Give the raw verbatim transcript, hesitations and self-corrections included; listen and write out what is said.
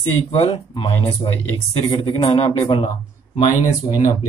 Equal minus y. X இருக்கிறதுக்கு நான் என்ன அப்ளை பண்ணலாம்? Minus ஒய்னு apply.